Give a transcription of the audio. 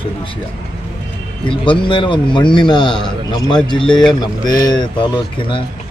ವಿಷಯ. ಇಲ್ಲಿ ಬಂದ ಮೇಲೆ ಒಂದು ಮಣ್ಣಿನ, ನಮ್ಮ ಜಿಲ್ಲೆಯ, ನಮ್ಮದೇ ತಾಲೂಕಿನ.